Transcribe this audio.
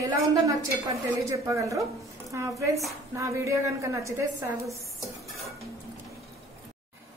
ఎలా ఉందో నాకు చెప్పండి, తెలియజెప్పగలరు. ఫ్రెండ్స్, నా వీడియో కనుక నచ్చితే.